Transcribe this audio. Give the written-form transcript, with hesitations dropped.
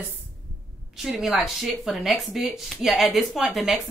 Treated me like shit for the next bitch. Yeah, at this point, the next